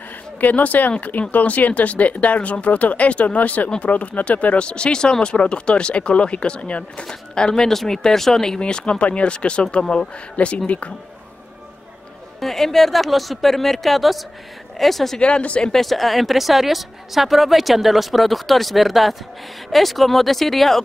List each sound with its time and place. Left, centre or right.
0.4 s speech: left
12.4 s a woman's voice: centre
15.1 s speech: left
15.7 s a woman's voice: centre